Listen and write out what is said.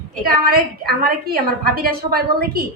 এটা আমারে কি আমার ভাবিরা সবাই বলে কি।